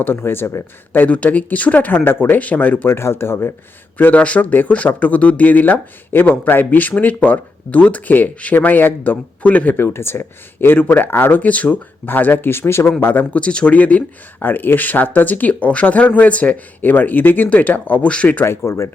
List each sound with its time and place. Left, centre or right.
0.0 s speech: left
0.9 s speech: left
3.9 s speech: left
9.7 s speech: left
13.3 s speech: centre
18.4 s speech: left